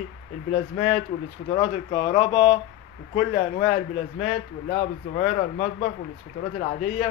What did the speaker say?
البلازمات والاسكوترات الكهرباء وكل أنواع البلازمات واللعب الصغيرة المطبخ والاسكوترات العادية.